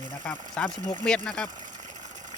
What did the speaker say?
นี่นะครับ36 เมตรนะครับ